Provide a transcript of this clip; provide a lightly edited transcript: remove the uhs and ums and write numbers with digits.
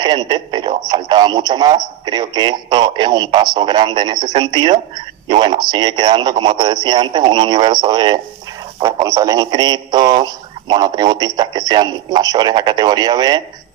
Gente, pero faltaba mucho más. Creo que esto es un paso grande en ese sentido. Y bueno, sigue quedando, como te decía antes, un universo de responsables inscriptos, monotributistas que sean mayores a categoría B.